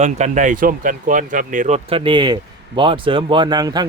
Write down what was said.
บิ่งกันได้ชมกันก่อนครับนี่รถคันนี้เบาะเสริมเบาะนั่งทั้ง